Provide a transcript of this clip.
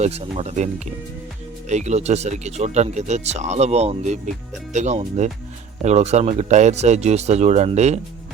Bags అనమాట. దీనికి vehicle వచ్చేసరికి చూడటానికి అయితే చాలా బాగుంది, మీకు పెద్దగా ఉంది. ఇక్కడ ఒకసారి మీకు టైర్ సైజ్ చూస్తే చూడండి.